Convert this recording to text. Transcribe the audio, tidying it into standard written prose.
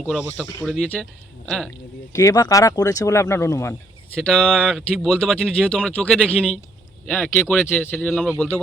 অবস্থা করে দিয়েছে। হ্যাঁ, কে বা কারা করেছে বলে আপনার অনুমান? সেটা ঠিক বলতে পারছি না, যেহেতু আমরা চোখে দেখিনি। হ্যাঁ, কে করেছে সেটার জন্য আমরা বলতে।